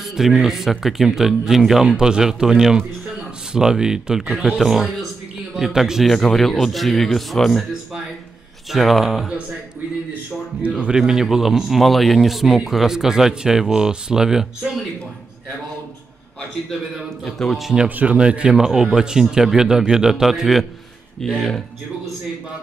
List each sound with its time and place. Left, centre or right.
0.0 s a man's voice: centre
6.1 s a man's voice: centre
8.7 s a man's voice: centre
11.0 s a man's voice: centre
17.2 s a man's voice: centre
17.6 s speech: centre
17.8 s speech: right
18.1 s speech: right; by 20.6 s centre
21.2 s speech: centre